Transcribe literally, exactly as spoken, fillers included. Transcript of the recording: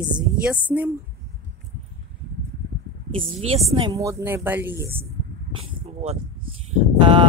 Известным, известной модной болезнью. Вот.